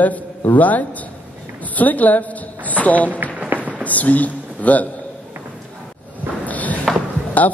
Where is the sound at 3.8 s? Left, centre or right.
Left.